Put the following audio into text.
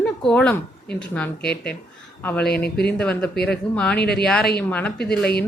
கோலம் என்று நான் கேட்டேன். அவள் என்னை பிரிந்து வந்த பிறகு மானிடர் யாரையும் மணப்பதில்லை.